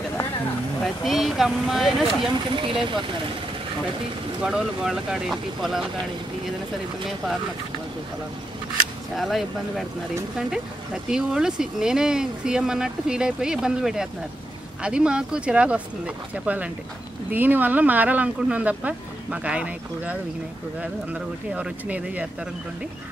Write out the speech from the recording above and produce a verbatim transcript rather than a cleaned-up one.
కదా. ప్రతి అమ్మాయినా సీఎం కింద ఫీల్ అయిపోతున్నారండి. ప్రతి గొడవలు, గోడల కాడేంటి, పొలాల కాడేంటి, ఏదైనా సరే ఇప్పుడు మేము ఫార్మర్స్, మాకు పొలాలు చాలా ఇబ్బంది పెడుతున్నారు. ఎందుకంటే ప్రతి వాళ్ళు సి- నేనే సీఎం అన్నట్టు ఫీల్ అయిపోయి ఇబ్బందులు పెట్టేస్తున్నారు. అది మాకు చిరాకు వస్తుంది చెప్పాలంటే. దీనివల్ల మారాలనుకుంటున్నాం తప్ప మాకు ఆయన ఎక్కువ కాదు, ఈయన ఎక్కువ కాదు, అందరూ ఒకటి, ఎవరు వచ్చినా ఏదో చేస్తారనుకోండి.